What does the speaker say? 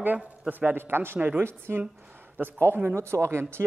Das werde ich ganz schnell durchziehen. Das brauchen wir nur zur Orientierung.